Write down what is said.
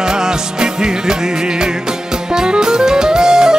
Bitirdim.